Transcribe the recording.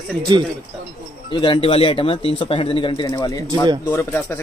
जी। ये गारंटी वाली आइटम है, 365 दिन की गारंटी रहने वाली है। जी भैया। 2 रुपये 50 पैसे।